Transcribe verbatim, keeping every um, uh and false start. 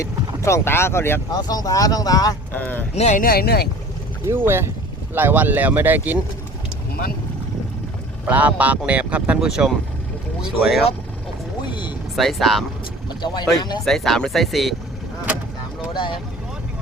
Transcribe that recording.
ช่องตาเขาเรียก เอาสองตาสองตา อ่า เหนื่อยเหนื่อยเหนื่อย ยิ้วเว้ยหลายวันแล้วไม่ได้กิน มัน ปลาปากแหนบครับท่านผู้ชม โอ้โห สวยครับ โอ้โห ไซส์สาม มันจะว่าย เฮ้ย น้ำแล้ว ไซส์สามหรือไซส์สี่ อ่าสามโลได้ครับ